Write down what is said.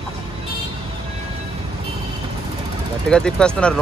గట్టిగా తిప్పేస్తున్నారు.